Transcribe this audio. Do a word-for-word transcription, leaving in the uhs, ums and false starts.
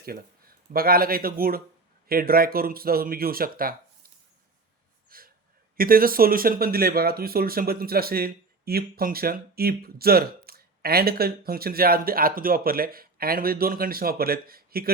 केलं. बघा, आलं का इथं गुड? हे ड्रॅग करून सुद्धा तुम्ही घेऊ शकता. इथे जर सोल्युशन पण दिलंय बघा तुम्ही. सोल्युशन पण तुमच्या लक्षात येईल. If function, if जर अँड फंक्शन जे आतमध्ये आतमध्ये वापरलंय, अँडमध्ये दोन कंडिशन वापरलेत ही.